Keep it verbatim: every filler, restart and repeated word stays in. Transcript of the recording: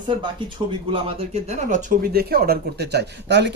বাকি ছবিগুলো আমাদেরকে দেন, আমরা ছবি দেখে অর্ডার করতে চাই। তাহলে।